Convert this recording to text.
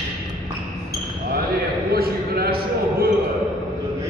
Олег, очень хорошо было.